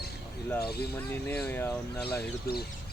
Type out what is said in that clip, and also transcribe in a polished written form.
ಇಲ್ಲ ಅಭಿಮನ್ಯುನೇ ಅವನ್ನೆಲ್ಲ ಹಿಡಿದು.